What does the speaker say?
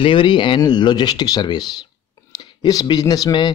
Delivery and logistic service. इस business में।